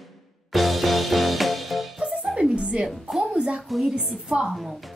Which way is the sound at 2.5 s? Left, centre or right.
Right.